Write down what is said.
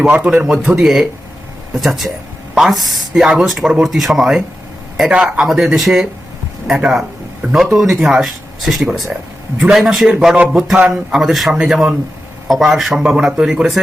পরিবর্তনের মধ্য দিয়ে যাচ্ছে। 5ই আগস্ট পরবর্তী সময় এটা আমাদের দেশে একটা নতুন ইতিহাস সৃষ্টি করেছে। জুলাই মাসের গণ অভ্যুত্থান আমাদের সামনে যেমন অপার সম্ভাবনা তৈরি করেছে।